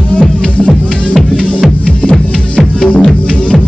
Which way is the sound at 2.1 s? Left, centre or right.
Left.